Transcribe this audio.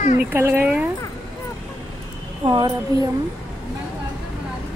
निकल गए हैं और अभी हम।